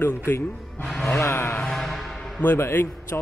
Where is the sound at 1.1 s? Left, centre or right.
Left.